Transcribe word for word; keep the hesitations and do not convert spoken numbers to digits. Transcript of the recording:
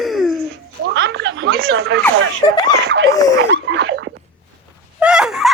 Amca Git sen kay çarşıya.